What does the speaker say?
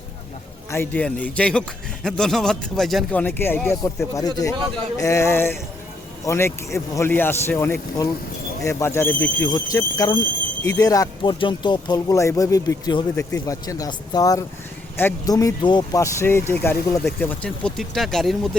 Idea নেই। যাই হোক, ধন্যবাদ ভাইজানকে। অনেকে আইডিয়া করতে পারে যে অনেক ফলই আসে, অনেক ফল বাজারে বিক্রি হচ্ছে, কারণ ঈদের আগ পর্যন্ত ফলগুলো এভাবেই বিক্রি হবে। দেখতেই পাচ্ছেন রাস্তার একদমই দো পাশে যে গাড়িগুলো দেখতে পাচ্ছেন, প্রত্যেকটা গাড়ির মধ্যে।